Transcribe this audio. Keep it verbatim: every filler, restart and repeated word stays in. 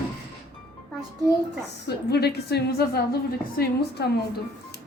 Başka yer yap. Su- buradaki suyumuz azaldı. Buradaki suyumuz tam oldu.